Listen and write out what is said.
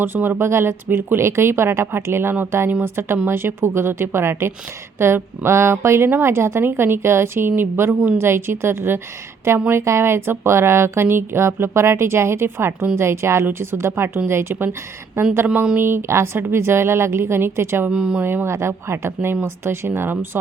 समोर बघायलाच बिलकुल एकही पराठा फाटलेला नव्हता आणि मस्त टम्म असे फुगत होते पराठे. तर पहिले ना माझ्या हाताने कणिक अशी निब्बर होऊन जायची, तर त्यामुळे काय व्हायचं, कणिक आपलं पराठे जे आहे ते फाटून जायचे, आलूचे सुद्धा फाटून जायचे. पण नंतर मग मी आसट भिजवायला लागली कणिक, त्याच्यामुळे मग आता फाटत नाही, मस्त अशी नरम.